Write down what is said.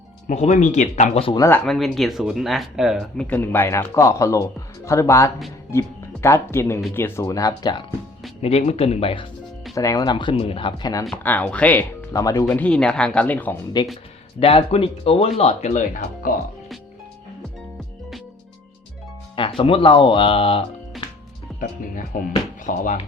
มันคงไม่มีเกรดต่ำกว่าศูนย์แล้วล่ะ มันเป็นเกรดศูนย์นะ เออ ไม่เกินหนึ่งใบนะครับ ก็call counter blast หยิบการ์ดเกรดหนึ่งหรือเกรดศูนย์นะครับ จากใน deck ไม่เกินหนึ่งใบ แสดงแล้วนำขึ้นมือนะครับ แค่นั้น โอเค เรามาดูกันที่แนวทางการเล่นของ deck Dragonic Overlord กันเลยนะครับ ก็ อ่ะ สมมุติเราแป๊บหนึ่งนะ ผมขอวาง